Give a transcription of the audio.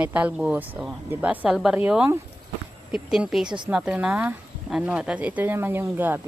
May talbos, oh, 'di ba? Salbar yung 15 pesos na to na ano, tapos ito naman yung gabi.